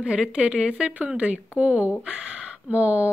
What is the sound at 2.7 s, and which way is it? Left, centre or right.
Speech, right.